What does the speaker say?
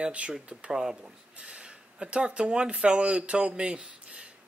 Answered the problem. I talked to one fellow who told me